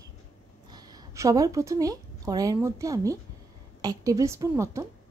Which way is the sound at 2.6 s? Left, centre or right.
Centre.